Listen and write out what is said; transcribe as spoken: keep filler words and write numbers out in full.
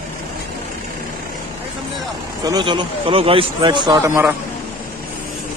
चलो चलो चलो guys, track start हमारा।